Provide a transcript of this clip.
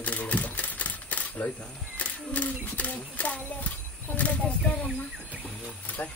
ಚಲೋ ಐತಾ?